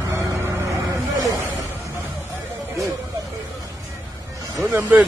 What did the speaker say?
Zone mbele.